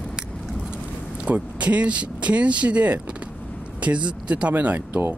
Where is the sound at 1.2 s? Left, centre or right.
Right.